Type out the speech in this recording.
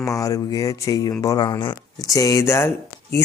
മാറുകയോ ചെയ്യുമ്പോൾ ആണ്. ചെയ്താൽ ഈ.